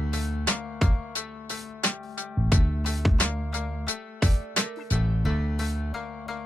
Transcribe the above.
(no speech)